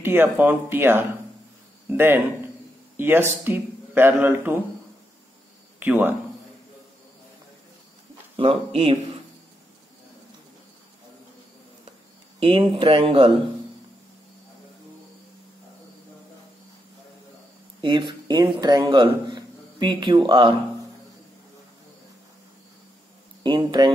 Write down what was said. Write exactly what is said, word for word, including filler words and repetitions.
T upon T R, then S T parallel to Q R. Now if in triangle if in triangle P Q R in triangle.